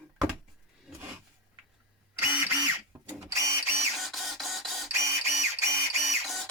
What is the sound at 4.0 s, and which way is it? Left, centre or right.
Printer, centre.